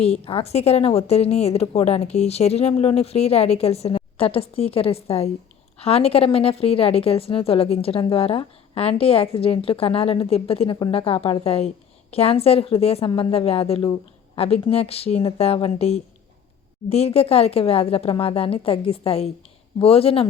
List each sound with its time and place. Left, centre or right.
0.0 s a woman's voice: left